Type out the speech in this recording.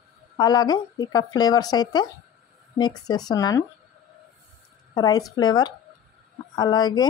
అలాగే ఇక్కడ ఫ్లేవర్స్ అయితే మిక్స్ చేస్తున్నాను. రైస్ ఫ్లేవర్, అలాగే.